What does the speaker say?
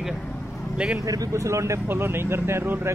लेकिन फिर भी कुछ लौंडे फॉलो नहीं करते हैं रूल।